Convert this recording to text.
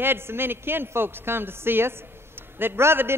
Had so many kinfolks come to see us that brother didn't.